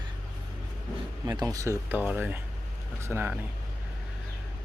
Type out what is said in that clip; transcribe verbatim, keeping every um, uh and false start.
ไม่ต้องสืบต่อเลย ลักษณะนี้